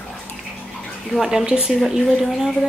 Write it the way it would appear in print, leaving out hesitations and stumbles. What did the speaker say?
You want them to see what you were doing over there?